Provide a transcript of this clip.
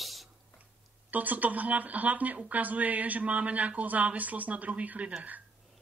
To, co to hlavně ukazuje, je, že máme nějakou závislost na druhých lidech.